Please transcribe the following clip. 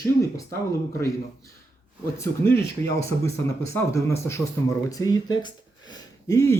І поставили в Україну. От цю книжечку я особисто написав в 96-му році її текст. І